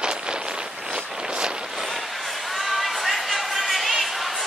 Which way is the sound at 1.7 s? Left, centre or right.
Centre.